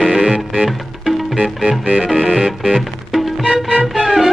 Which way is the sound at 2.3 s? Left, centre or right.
Right.